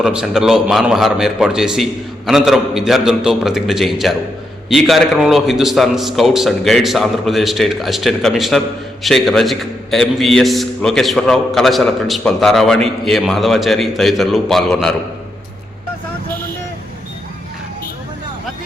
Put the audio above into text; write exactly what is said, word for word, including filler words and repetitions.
సెంటర్లో మానవహారం ఏర్పాటు చేసి అనంతరం విద్యార్థులతో ప్రతిజ్ఞ చేయించారు. ఈ కార్యక్రమంలో Hindustan scouts and guides Andhra Pradesh state assistant commissioner Sheikh Razik, MVS Lokeswara Rao, కళాశాల ప్రిన్సిపల్ తారావాణి, ఏ మాధవాచారి తదితరులు పాల్గొన్నారు. సంవత్సరం నుండి ప్రతి.